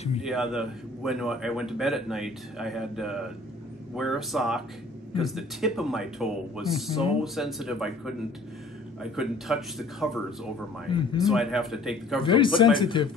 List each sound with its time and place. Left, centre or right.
0.2 s a man's voice: centre
9.1 s a man's voice: centre
10.9 s speech: centre
11.2 s a man's voice: centre
12.2 s speech: centre